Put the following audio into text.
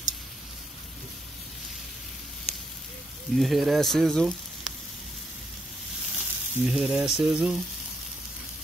You hear that sizzle? You hear that sizzle?